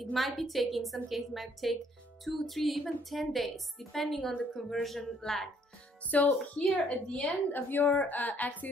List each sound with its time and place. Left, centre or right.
0.0 s a woman's voice: centre
4.2 s a woman's voice: left
4.6 s a woman's voice: centre
6.0 s a woman's voice: left
6.9 s a woman's voice: left
7.2 s a woman's voice: left